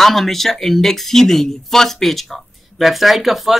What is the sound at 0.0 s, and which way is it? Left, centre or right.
Speech, centre.